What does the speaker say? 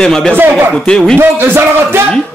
Mabe côté, oui. Donc ezalaka te.